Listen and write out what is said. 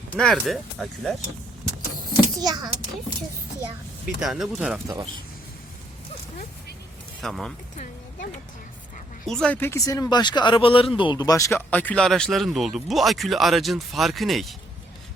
Nerede aküler? Siyah akü, şu siyah. Bir tane de bu tarafta var. Tamam. Bir tane de bu tarafta var. Uzay, peki senin başka arabaların da oldu, başka akülü araçların da oldu. Bu akülü aracın farkı ne?